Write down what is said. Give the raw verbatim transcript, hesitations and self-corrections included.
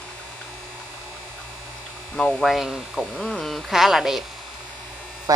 Màu vàng cũng khá là đẹp.